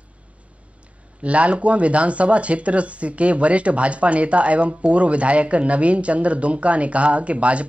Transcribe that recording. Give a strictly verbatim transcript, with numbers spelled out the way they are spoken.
लालकुआं विधानसभा क्षेत्र के वरिष्ठ भाजपा नेता एवं पूर्व विधायक नवीन चंद्र दुमका ने कहा कि भाजपा।